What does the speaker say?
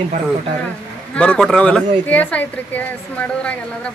ಬರ್ದು ಕೊಟ್ರ ಅವೆಲ್ಲ? ಕೇಸ್ ಐತ್ರಿ, ಕೇಸ್ ಮಾಡೋದ್ರಾಗ ಎಲ್ಲದ್ರ.